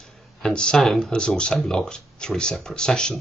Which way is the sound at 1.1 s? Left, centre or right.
Centre.